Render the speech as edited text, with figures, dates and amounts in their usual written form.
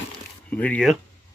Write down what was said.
Video.